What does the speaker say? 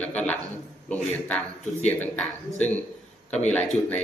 แล้วก็หลังโรงเรียนตามจุดเสี่ยงต่างๆ ซึ่งก็มีหลายจุดใน